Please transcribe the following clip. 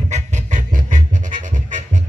(no speech)